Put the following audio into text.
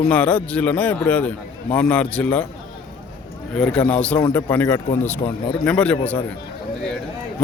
ఉన్నారా జిల్లానా ఇప్పుడు అది మామ్నార్ జిల్లా. ఎవరికైనా అవసరం ఉంటే పని కట్టుకొని చూసుకుంటున్నారు. నెంబర్ చెప్పు ఒకసారి. 97.